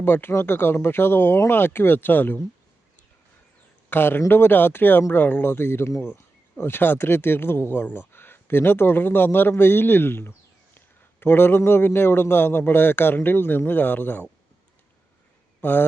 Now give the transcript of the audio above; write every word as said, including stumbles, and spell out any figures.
ബട്ടണൊക്കെ കാണും. പക്ഷേ അത് ഓണാക്കി വെച്ചാലും കറണ്ട് രാത്രിയാകുമ്പോഴാണല്ലോ തീരുന്നത്, രാത്രി തീർന്നു പോകുകയാണല്ലോ. പിന്നെ തുടർന്ന് അന്നേരം വെയിലില്ലല്ലോ, തുടർന്ന് പിന്നെ എവിടുന്നാണ് നമ്മുടെ കറണ്ടിൽ നിന്ന് ചാർജാവും.